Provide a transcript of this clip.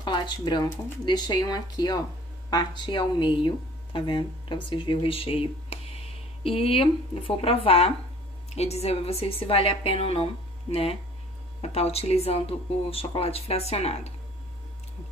Chocolate branco, deixei um aqui, ó, parti ao meio, tá vendo? Pra vocês verem o recheio. E eu vou provar e dizer pra vocês se vale a pena ou não, né? Eu tá utilizando o chocolate fracionado.